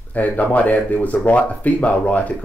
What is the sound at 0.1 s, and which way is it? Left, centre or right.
Speech, left.